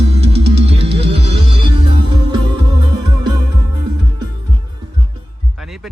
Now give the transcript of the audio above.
อันนี้เป็น